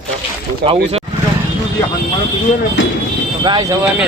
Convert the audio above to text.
આવું છે. તો ગાઈસ, હવે અમે.